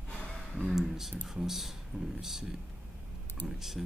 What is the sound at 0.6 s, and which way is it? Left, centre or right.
Speech, centre.